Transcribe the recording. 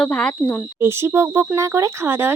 ভাত, নুন। বেশি বকবক না করে খাওয়া দাওয়া।